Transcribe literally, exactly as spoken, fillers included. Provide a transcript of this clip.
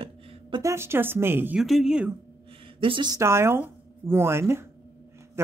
But that's just me. You do you. This is style one.